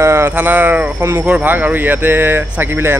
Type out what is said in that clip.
থানাৰ সন্মুখৰ ভাগ আৰু ইয়াতে চাকিবিলাক।